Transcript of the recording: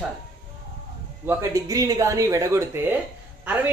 ఒక డిగ్రీని కానీ విడగొడితే 60.